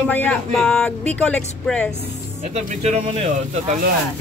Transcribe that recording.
Mamaya mag Bicol Express. Ito, picture mo na yun. Ito, talong.